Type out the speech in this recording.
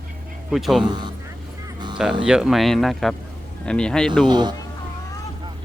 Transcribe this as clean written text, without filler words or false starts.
ผู้ชม จะเยอะไหมนะครับ อันนี้ให้ดู